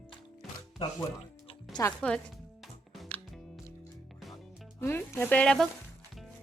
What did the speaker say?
चाकवत. चाकवत. हे पेढा बघ.